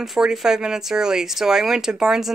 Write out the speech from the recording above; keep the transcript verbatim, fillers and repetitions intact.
forty-five minutes early, so I went to Barnes and